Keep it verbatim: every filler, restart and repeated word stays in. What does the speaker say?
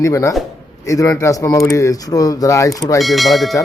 নিবে না। এই ধরনের ট্রান্সফর্মারগুলি ছোটো যারা আই ছোটো আইপিএস বানাতে চান।